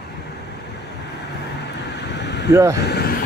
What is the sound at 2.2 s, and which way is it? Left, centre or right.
Vehicle, left.